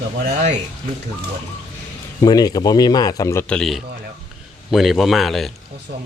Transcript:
ก็บ่ได้มันถือบน มื้อนี้ก็บ่มีมาสำลอตเตอรี่ บ่แล้ว มื้อนี้บ่มาเลย เขาส่ง